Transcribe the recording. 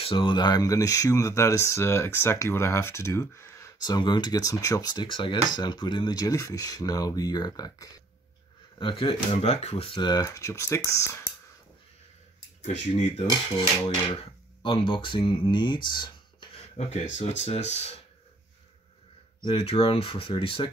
So I'm going to assume that that is exactly what I have to do. So I'm going to get some chopsticks, I guess, and put in the jellyfish. And I'll be right back. Okay, I'm back with the chopsticks, because you need those for all your unboxing needs. Okay, so it says let it run for 30 seconds.